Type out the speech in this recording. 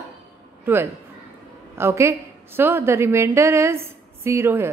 12. Okay, so the remainder is 0 here.